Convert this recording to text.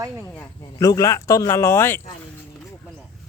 100เนี่ยเนี่ย ลูกละต้นละ100 ใช่นี่มีลูกมันแหละ